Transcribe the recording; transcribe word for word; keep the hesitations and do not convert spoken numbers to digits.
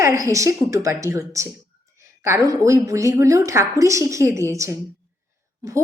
আর হেসে কুটোপাটি হচ্ছে, কারণ ওই বুলিগুলোও ঠাকুরই শিখিয়ে দিয়েছেন।